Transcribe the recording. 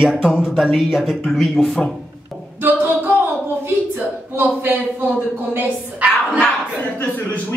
Et attendent d'aller avec lui au front. D'autres encore en profitent pour en faire un fonds de commerce. Arnaque! Certains se réjouissent.